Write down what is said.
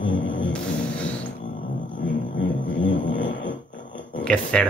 Qué cerdo.